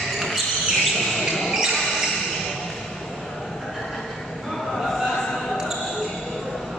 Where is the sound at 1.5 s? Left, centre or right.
Centre.